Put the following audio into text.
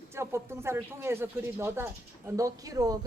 직접 법등사를 통해서 그리 넣기로.